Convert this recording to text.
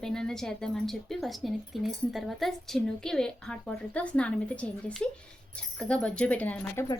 పైన చేద్దామని చెప్పి ఫస్ట్ నేను తినేసిన తర్వాత చిన్నుకి హాట్ వాటర్తో స్నానం అయితే చేంజ్ చేసి చక్కగా బజ్జో పెట్టాను అనమాట. ఇప్పుడు.